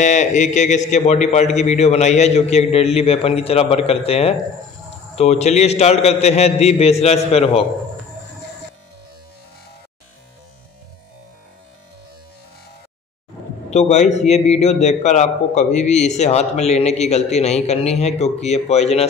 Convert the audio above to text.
एक एक इसके बॉडी पार्ट की वीडियो बनाई है जो कि एक डेडली वेपन की तरह वर्क करते हैं। तो चलिए स्टार्ट करते हैं दी बेसरा स्पैरोहॉक। तो गाइस ये वीडियो देखकर आपको कभी भी इसे हाथ में लेने की गलती नहीं करनी है, क्योंकि ये पॉइजनस।